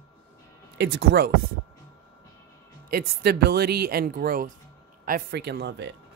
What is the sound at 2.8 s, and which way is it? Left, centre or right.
Speech, right.